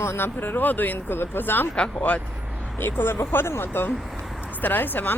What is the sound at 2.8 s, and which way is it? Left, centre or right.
Speech, left.